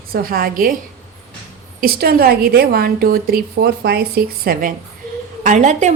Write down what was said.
So ಹಾಗೆ ಇಷ್ಟೊಂದು ಆಗಿದೆ. 1 2 3 4 5 6 7 ಅಳತೆ.